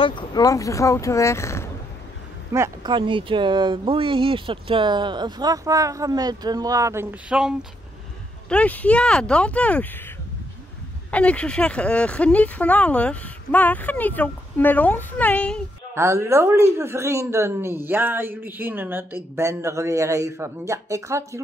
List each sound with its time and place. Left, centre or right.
0.0 s speech: centre
2.5 s speech: centre
11.1 s speech: centre
15.9 s speech: centre